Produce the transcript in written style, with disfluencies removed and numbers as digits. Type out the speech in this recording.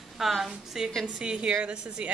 So you can see here, this is the